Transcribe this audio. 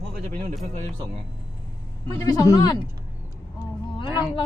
พ่อก็จะไปนู่นเดี๋ยวเพื่อนเขาจะไปส่งไง คุณจะไปส่งนอน โอ้โหแล้วลอง